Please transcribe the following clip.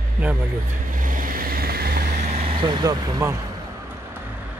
Nema ljudi. To je dobro, malo.